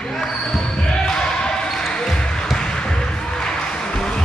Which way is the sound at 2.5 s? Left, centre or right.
Centre.